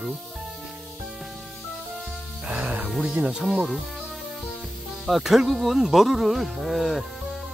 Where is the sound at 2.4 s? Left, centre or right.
Centre.